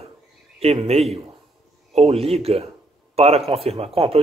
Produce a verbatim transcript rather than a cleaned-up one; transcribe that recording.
e-mail ou liga para confirmar a compra?